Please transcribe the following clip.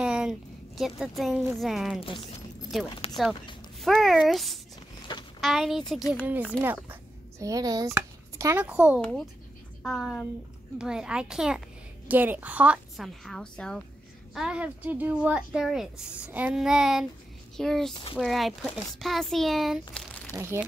And get the things and just do it. So first, I need to give him his milk. So here it is. It's kind of cold, but I can't get it hot somehow, so I have to do what there is. And then here's where I put his passy in, right here.